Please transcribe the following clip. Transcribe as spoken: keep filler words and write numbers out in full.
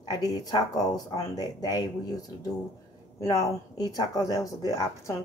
I did tacos on that day. We usually do, you know, eat tacos. That was a good opportunity.